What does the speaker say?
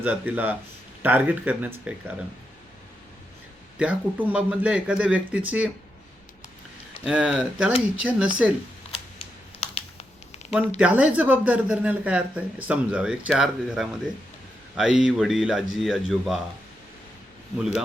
जातीला टार्गेट करण्याचं काही कारण नाही. त्या कुटुंबामधल्या एखाद्या व्यक्तीची त्याला इच्छा नसेल, पण त्यालाही जबाबदार धरण्याला काय अर्थ आहे? समजा एक चार घरामध्ये आई, वडील, आजी, आजोबा, मुलगा.